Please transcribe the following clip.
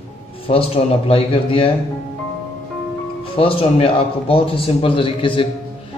First one apply कर दिया है। फर्स्ट वन में आपको बहुत ही सिंपल तरीके से।